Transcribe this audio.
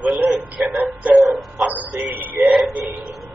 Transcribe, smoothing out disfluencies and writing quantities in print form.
වල කැමැත්ත පස්සේ යෑමේ.